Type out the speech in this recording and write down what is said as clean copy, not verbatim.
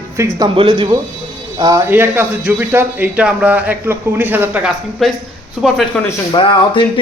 Fix দাম বলে দিব। এই একটা আছে জুপিটার, এইটা আমরা 1,19,000 টাকা asking price, super fresh condition বা অথেন্টিক।